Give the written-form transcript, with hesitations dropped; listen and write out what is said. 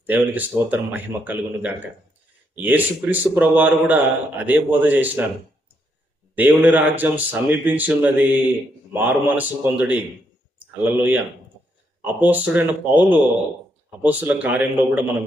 దేవునికి స్తోత్రం, మహిమ కలుగును గాక. యేసుక్రీస్తు ప్రభువారు కూడా అదే బోధ చేసినారు. దేవుని రాజ్యం సమీపించి ఉన్నది, మారు మనసు పొందుడి. హల్లెలూయా. అపోస్తుడైన పౌలు అపోస్తుల కార్యంలో కూడా మనం